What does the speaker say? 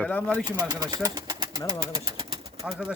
Selamünaleyküm arkadaşlar. Merhaba arkadaşlar. Arkadaşlar.